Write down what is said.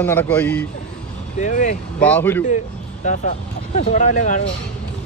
നടക്കുവാ ഈ ബാഹുലു. ഇവിടെ വല്ല കാണുമോ?